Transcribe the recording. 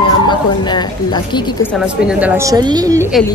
Mamma con la Kiki che stanno spendendo la Lilly e lì.